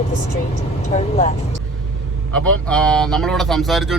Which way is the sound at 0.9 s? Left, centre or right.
Left.